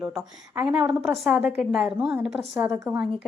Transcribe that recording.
കേട്ടോ. അങ്ങനെ അവിടെ നിന്ന് പ്രസാദമൊക്കെ ഉണ്ടായിരുന്നു. അങ്ങനെ പ്രസാദമൊക്കെ വാങ്ങി.